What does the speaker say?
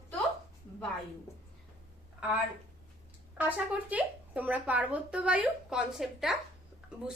বায়ু। আর আশা করছি তোমরা পার্বত্য বায়ু কনসেপ্টটা।